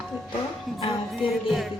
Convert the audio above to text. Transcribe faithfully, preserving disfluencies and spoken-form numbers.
এরপর তেল দিয়ে।